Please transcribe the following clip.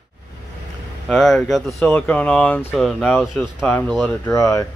Alright, we got the silicone on, so now it's just time to let it dry.